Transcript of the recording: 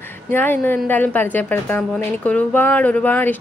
ഞാൻ ഇന്ന് എന്തായാലും പരിചയപ്പെടുത്താൻ പോകുന്നത് എനിക്ക് ഒരുപാട് ഒരുപാട്.